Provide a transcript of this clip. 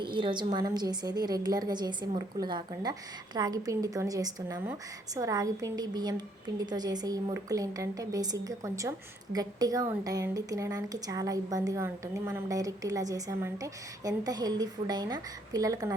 ఈరోజు మనం చేసేది రెగ్యులర్గా చేసే మురుకులు కాకుండా రాగి పిండితోనే చేస్తున్నాము. సో రాగి పిండి బియ్యం పిండితో చేసే ఈ మురుకులు ఏంటంటే బేసిక్గా కొంచెం గట్టిగా ఉంటాయండి, తినడానికి చాలా ఇబ్బందిగా ఉంటుంది. మనం డైరెక్ట్ ఇలా చేసామంటే ఎంత హెల్దీ ఫుడ్ అయినా పిల్లలకు.